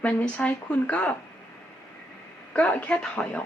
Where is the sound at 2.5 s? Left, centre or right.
Centre.